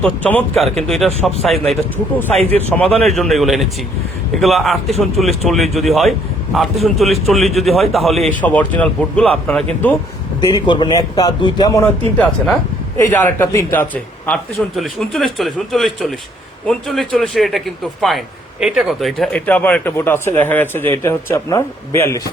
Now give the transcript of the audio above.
চমৎকার, কিন্তু এটা সব সাইজ না, এটা ছোট সাইজের সমাধানের জন্য এগুলো এনেছি। এগুলো 38, 39, 40 যদি হয়, 38, 39, 40 যদি হয়, তাহলে এই সব অরিজিনাল বুটগুলো আপনারা কিন্তু দেরি করবেন না। একটা, দুইটা, মনে হয় তিনটা আছে না? এই যে আর একটা তিনটা আছে। 38, 39, 39, 40, 39, 40, 39, 40-এর এটা কিন্তু ফাইন। এটা কত? এটা আবার একটা বুট আছে, দেখা গেছে যে এটা হচ্ছে আপনার 42।